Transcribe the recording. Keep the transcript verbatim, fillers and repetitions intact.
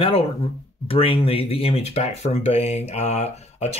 That'll bring the, the image back from being uh, a